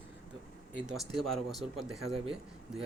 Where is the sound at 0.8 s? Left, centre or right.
Centre.